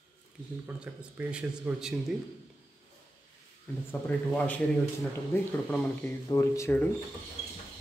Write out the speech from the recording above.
Kitchen కూడా చక్కగా స్పేషియస్గా వచ్చింది. And separate wash area వచ్చినట్టుంది. ఇక్కడ కూడా మనకి డోర్ ఇచ్చాడు.